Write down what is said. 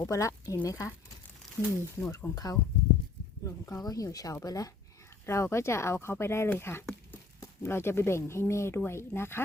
ไปละเห็นไหมคะ นี่หนวดของเขา หนวดของเขาก็เหี่ยวเฉาไปแล้ว เราก็จะเอาเขาไปได้เลยค่ะ เราจะไปแบ่งให้แม่ด้วยนะคะ